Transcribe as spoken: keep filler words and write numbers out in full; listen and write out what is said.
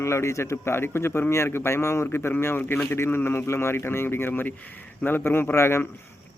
அப்படியே சற்று அப்படியே கொஞ்சம் பெருமையாக இருக்குது, பயமாகவும் இருக்குது, பெருமையாகவும் இருக்குது. என்ன திடீர்னு நம்ம பிள்ளை மாறிட்டானே அப்படிங்கிற மாதிரி இருந்தாலும் பெருமைப்படுறாங்க.